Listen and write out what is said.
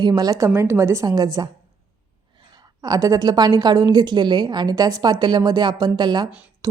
हे मला कमेंटमध्ये सांगत जा. आता त्यातलं पाणी काढून घेतलेलं आहे आणि त्याच पातेल्यामध्ये आपण त्याला.